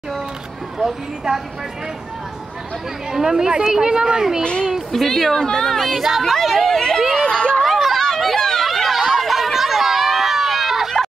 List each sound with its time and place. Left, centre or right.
0.7 s speech: centre
3.1 s a child's voice: centre
4.9 s speech: centre
5.7 s speech: centre
5.9 s speech: centre
6.2 s speech: centre
7.2 s a sound: left
7.6 s chatter: centre
8.0 s a sound: centre
8.6 s a sound: centre